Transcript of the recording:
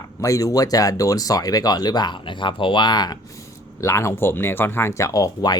ไม่รู้ว่าจะโดนสอยไปก่อนหรือเปล่านะครับ เพราะว่า ร้านของผมเนี่ยค่อนข้างจะออกไว